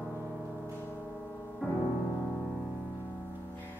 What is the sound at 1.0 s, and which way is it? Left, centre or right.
Gong, centre.